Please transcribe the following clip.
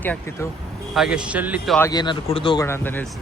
ಆಗ್ತಿತ್ತು. ಹಾಗೆ ಶೆಲ್ಲಿತ್ತು, ಹಾಗೆ ಏನಾದ್ರು ಕುಡಿದು ಹೋಗೋಣ ಅಂತ ನಿಲ್ಲಿಸಿದ್ವಿ.